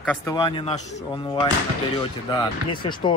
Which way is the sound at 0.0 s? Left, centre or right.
Centre.